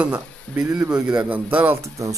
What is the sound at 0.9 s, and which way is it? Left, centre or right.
Speech, right.